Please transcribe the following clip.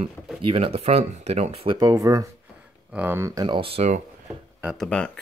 Even at the front, they don't flip over, and also at the back.